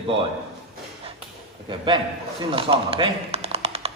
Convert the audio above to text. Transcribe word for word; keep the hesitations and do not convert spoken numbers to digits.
Boy. Okay, Ben, sing a song, okay?